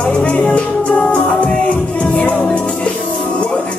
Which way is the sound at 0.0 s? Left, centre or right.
Left.